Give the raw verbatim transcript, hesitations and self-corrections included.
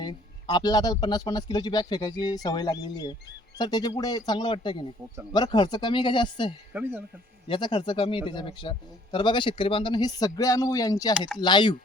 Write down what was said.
आपल्याला आता पन्नास पन्नास किलोची बॅग फेकायची सवय लागलेली आहे सर, त्याच्या पुढे चांगलं वाटतं की नाही? खूप चांगलं. बरं, खर्च कमी का जास्त आहे? कमी झाला खर्च. याचा खर्च कमी आहे त्याच्यापेक्षा. तर बघा शेतकरी बांधवांनो, हे सगळे अनुभव यांचे आहेत लाईव्ह.